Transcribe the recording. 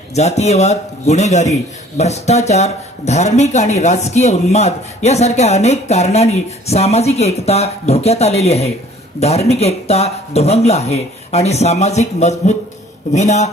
जातीयवाद, गुन्हेगारी, भ्रष्टाचार, धार्मिक आणि राजकीय उन्माद यासारख्या अनेक कारणांनी सामाजिक एकता धोक्यात आलेली आहे. धार्मिक एकता दुभंगला आहे आणि सामाजिक मजबूत विना.